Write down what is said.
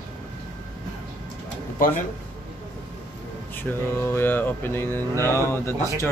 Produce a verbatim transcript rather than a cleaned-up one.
Panel. So we are opening now the discharge.